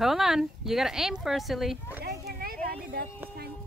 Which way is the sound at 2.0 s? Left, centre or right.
Right.